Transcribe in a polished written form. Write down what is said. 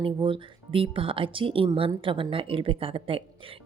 ನೀವು ದೀಪ ಹಚ್ಚಿ ಈ ಮಂತ್ರವನ್ನು ಹೇಳ್ಬೇಕಾಗತ್ತೆ.